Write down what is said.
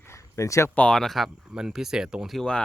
เป็นเชือกปอนะครับ มันพิเศษตรงที่ว่า